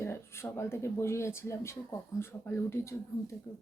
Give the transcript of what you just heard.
সকাল থেকে বসে গেছিলাম, সে কখন সকালে উঠেছি ঘুম থেকে।